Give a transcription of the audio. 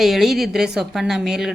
ಎಳೀದಿದ್ರೆ ಸೊಪ್ಪನ್ನು ಮೇಲ್ಗಡೆ.